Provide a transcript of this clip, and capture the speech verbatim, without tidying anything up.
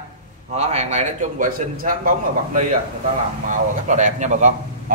Đó, hàng này nói chung vệ sinh sáng bóng là vật ni à, người ta làm màu rất là đẹp nha bà con.